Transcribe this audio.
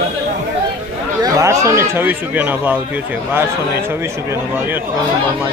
1226 રૂપિયાનો ભાવ થયો છે. 1226 રૂપિયાનો ભાવ થયો. 3 નંબરમાં.